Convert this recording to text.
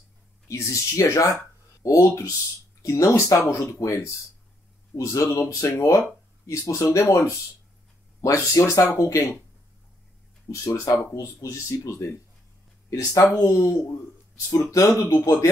Existia já outros que não estavam junto com eles, usando o nome do Senhor e expulsando demônios. Mas o Senhor estava com quem? O Senhor estava com os discípulos dele. Eles estavam desfrutando do poder.